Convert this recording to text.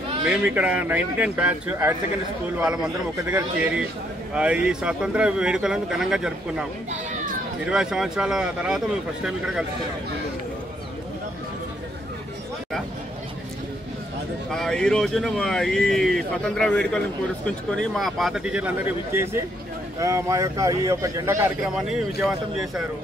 మేము ఇక్కడ 99 batch higher secondary school వాళ్ళమందరం ఒక దగ్గర చేరి ఈ స్వాతంత్ర వేడుకలను ఘనంగా జరుపుకున్నాం. 20 సంవత్సరాల తర్వాత మేము ఫస్ట్ టైం ఇక్కడ కలుసుకున్నాం. ఈ రోజున ఈ స్వతంత్ర వేడుకలను పురస్కరించుకొని మా పాత టీచర్లందరికీ విచ్చేసి మా యొక్క ఈ యొక్క జెండా కార్యక్రమాన్ని విజయవంతం చేశారు.